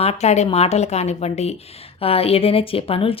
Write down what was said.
మాట్లాడే మాటలు కానివ్వండి, ఏదైనా పనులు.